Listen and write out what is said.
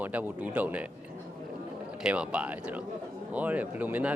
တက်ဖို့တူးတုံနဲ့အထဲမှာပါတယ်ကျွန်တော်ဟောတဲ့ဘယ်လိုမင်းသား။